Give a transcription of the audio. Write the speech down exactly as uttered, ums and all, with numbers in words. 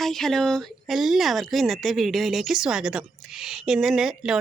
Hi hello, എല്ലാവർക്കും ഇന്നത്തെ വീഡിയോയിലേക്ക് സ്വാഗതം. ഇന്നെന്നെ.